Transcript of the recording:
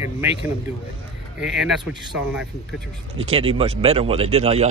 making them do it. And that's what you saw tonight from the pitchers. You can't do much better than what they did. I